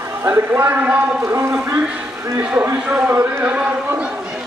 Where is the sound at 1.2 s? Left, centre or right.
Right.